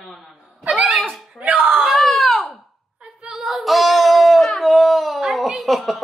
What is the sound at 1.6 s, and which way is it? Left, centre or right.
Screaming, centre.